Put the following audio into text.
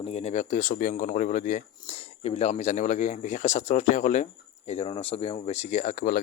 জ্ঞানী ব্যক্তিৰ ছবি অংকন কৰিবলৈ দিয়ে। এইবিলাক আমি জানিব লাগে। বিশেষকৈ ছাত্ৰ ছাত্ৰীসকলে এই ধৰণৰ ছবিসমূহ বেছিকৈ আঁকিব লাগে।